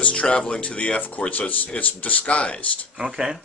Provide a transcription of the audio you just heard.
Traveling to the F chord, so it's disguised. Okay.